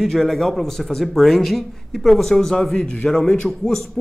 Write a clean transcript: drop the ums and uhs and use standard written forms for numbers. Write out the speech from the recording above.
Vídeo é legal para você fazer branding e para você usar vídeo. Geralmente o custo por